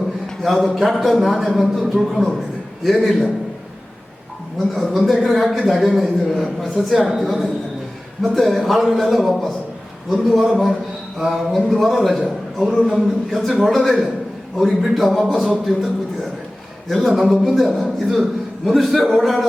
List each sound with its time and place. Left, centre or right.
0.4 s a man's voice: centre
4.5 s a man's voice: centre
8.2 s a man's voice: centre